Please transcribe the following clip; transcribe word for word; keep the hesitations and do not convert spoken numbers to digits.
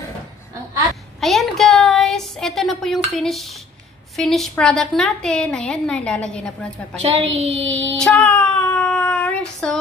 Ang at Ayan guys, ito na po yung finish finished product natin. Ayan na, ilalagay na po natin. Cherry! Char! So,